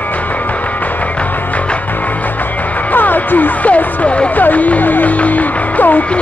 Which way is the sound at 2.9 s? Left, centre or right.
Left.